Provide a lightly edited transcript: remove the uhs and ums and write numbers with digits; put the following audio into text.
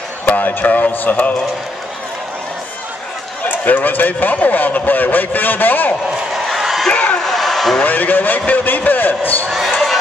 By Charles Saho. There was a fumble on the play. Wakefield ball. Way to go, Wakefield defense.